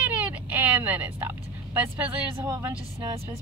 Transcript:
And then it stopped. But supposedly there's a whole bunch of snow. It's supposed